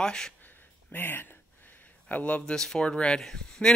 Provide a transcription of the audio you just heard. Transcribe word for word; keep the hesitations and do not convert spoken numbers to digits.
Man, I love this Ford red.